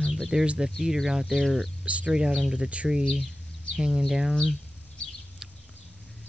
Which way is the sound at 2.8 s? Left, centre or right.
Centre.